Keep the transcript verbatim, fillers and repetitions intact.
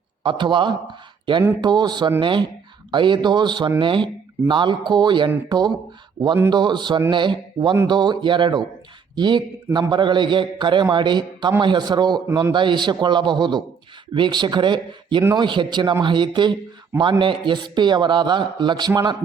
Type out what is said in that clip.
ಅಥವಾ ಎಂಟು ಸೊನ್ನೆ ಐದು ಸೊನ್ನೆ ನಾಲ್ಕು ಎಂಟು ಒಂದು ಸೊನ್ನೆ ಒಂದು ಎರಡು ಈ ನಂಬರ್ಗಳಿಗೆ ಕರೆ ಮಾಡಿ ತಮ್ಮ ಹೆಸರು ನೋಂದಾಯಿಸಿಕೊಳ್ಳಬಹುದು. ವೀಕ್ಷಕರೇ, ಇನ್ನೂ ಹೆಚ್ಚಿನ ಮಾಹಿತಿ ಮಾನ್ಯ ಎಸ್ ಪಿ ಅವರಾದ ಲಕ್ಷ್ಮಣ.